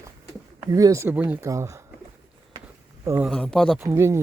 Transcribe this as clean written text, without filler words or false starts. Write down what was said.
위에서 보니까 바다 풍경이.